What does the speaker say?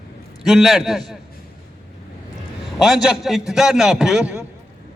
Günlerdir. Ancak iktidar ne yapıyor?